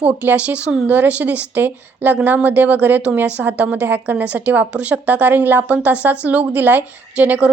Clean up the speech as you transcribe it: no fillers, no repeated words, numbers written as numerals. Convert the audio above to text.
पोटली अशी सुंदर अशी दिसते. लग्नामध्ये वगैरे तुम्ही असं हातामध्ये हॅक करण्यासाठी वापरू शकता, कारण हिला आपण तसाच लुक दिलाय जेणेकरून.